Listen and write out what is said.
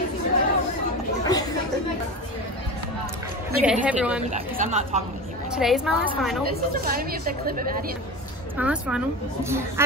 Okay, hey everyone. Because I'm not talking with you. Today's my last final. This is reminding me of that clip of Addie. It's my last final. I